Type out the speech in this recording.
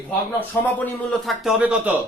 সমাপনী মূল্য থাকতে হবে কত?